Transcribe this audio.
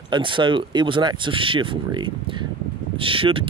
And so it was an act of chivalry. Should